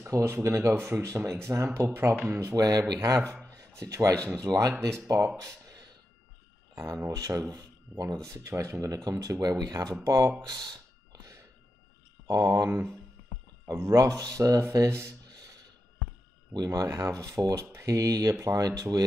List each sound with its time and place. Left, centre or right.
0.1 s speech: right
2.5 s speech: right
5.4 s a sound: right
7.1 s speech: right
12.3 s speech: right
15.2 s a sound: right
16.5 s speech: right